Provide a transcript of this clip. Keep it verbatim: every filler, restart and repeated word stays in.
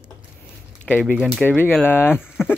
Kaibigan, kaibigan lang.